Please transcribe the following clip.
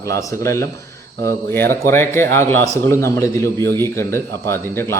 ഗ്ലാസ്സുകളെല്ലാം ഏറെക്കുറെയൊക്കെ ആ ഗ്ലാസ്സുകളും നമ്മളിതിൽ ഉപയോഗിക്കുന്നുണ്ട്. അപ്പോൾ അതിന്റെ